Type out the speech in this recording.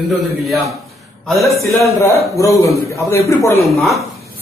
ரெண்டு வந்திருக்கு இல்லையா? அதுல சிலன்ற உறவு வந்திருக்கு. அப்ப எப்படி போடணும்னா,